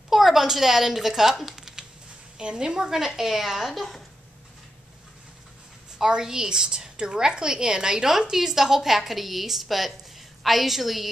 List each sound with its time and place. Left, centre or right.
0.1 s speech: centre
2.3 s a woman's voice: right; by 4.0 s centre
5.9 s a woman's voice: centre